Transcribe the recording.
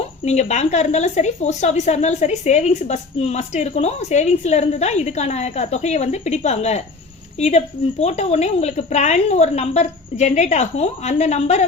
நீங்கள் பேங்காக இருந்தாலும் சரி, போஸ்ட் ஆஃபீஸாக இருந்தாலும் சரி, சேவிங்ஸ் மஸ்ட் இருக்கணும். சேவிங்ஸ்ல இருந்து தான் இதுக்கான தொகையை வந்து பிடிப்பாங்க. இதை போட்ட உடனே உங்களுக்கு பிரான் ஒரு நம்பர் ஜென்ரேட் ஆகும். அந்த நம்பரை